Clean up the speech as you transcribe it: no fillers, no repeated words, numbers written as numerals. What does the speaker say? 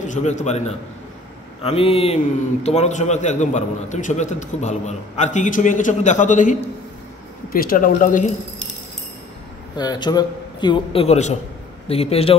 ছবি আঁকতে পারি না আমি, তোমার মতো ছবি আঁকতে একদম পারবো না। তুমি ছবি আঁকতে খুব ভালো পারো। আর কী কী ছবি এঁকেছো একটু দেখাও তো দেখি, পেজটা উল্টাও দেখি। হ্যাঁ, ছবি কী এ করেছো দেখি পেজটা।